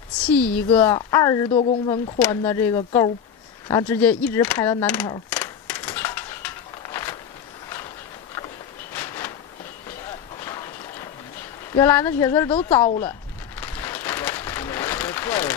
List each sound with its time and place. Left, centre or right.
0.7 s speech: centre
2.1 s speech: centre
5.3 s crushing: centre
8.9 s a sound: centre
11.7 s speech: centre
13.6 s a sound: centre